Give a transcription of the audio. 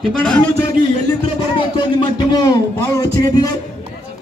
ಮಲ್ಲು ಜೋಗಿ ಎಲ್ಲಿದ್ರು ಬರಬೇಕು, ನಿಮ್ಮ ಟೀಮು ಬಹಳ ರೊಚ್ಚಿಗೆದ್ದಿದೆ.